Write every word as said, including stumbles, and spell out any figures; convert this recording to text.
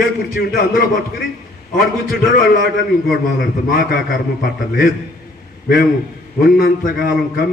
కుర్చీ ఉంటే అందులో పట్టుకుని వాడు కూర్చుంటాడు, వాళ్ళు లాగటానికి ఇంకోటి మొదలెడతారు. మాకు ఆ కర్మ పట్టలేదు. మేము ఉన్నంతకాలం.